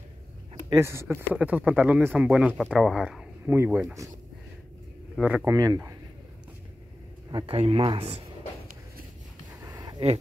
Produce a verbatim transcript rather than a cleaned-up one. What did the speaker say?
Esos, estos, estos pantalones son buenos para trabajar, muy buenos. Los recomiendo. Acá hay más.